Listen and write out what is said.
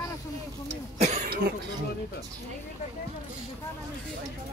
Πόσο χρονών ήταν;